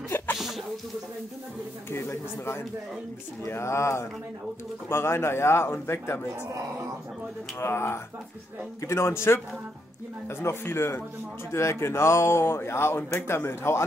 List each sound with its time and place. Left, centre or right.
0.4 s a sound: centre
1.9 s speech: left
7.5 s speech: left